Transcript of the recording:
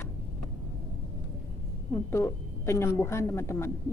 Untuk penyembuhan teman-teman.